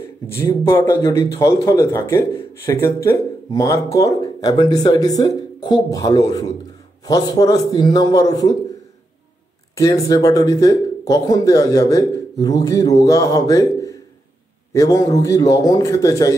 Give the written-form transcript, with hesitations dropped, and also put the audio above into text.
জিহ্বাটা যদি থলথলে থাকে সেক্ষেত্রে মার্কর অ্যাপেন্ডিসাইটিসে খুব ভালো ওষুধ। ফসফরাস 3 নম্বর ওষুধ কেন্টস রেপার্টরিতে কখন দেওয়া যাবে? রুগী রোগা হবে এবং রুগী লবণ খেতে চাই।